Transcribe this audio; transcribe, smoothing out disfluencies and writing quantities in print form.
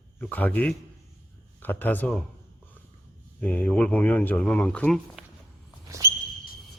요 각이 같아서, 예, 요걸 보면 이제 얼마만큼.